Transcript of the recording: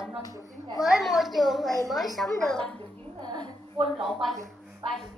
Với môi trường thì mới sống được. Quên lộn 30.